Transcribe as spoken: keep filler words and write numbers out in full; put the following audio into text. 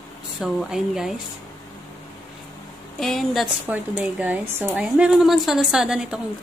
So, ayun guys. And that's for today guys. So, ayan. Meron naman sa Lazada nito kung